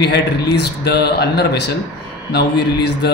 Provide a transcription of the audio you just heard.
We had released the ulnar vessel. Now we release the